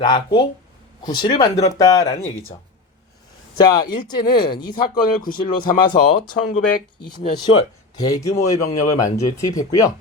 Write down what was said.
라고 구실을 만들었다라는 얘기죠. 자, 일제는 이 사건을 구실로 삼아서 1920년 10월 대규모의 병력을 만주에 투입했고요.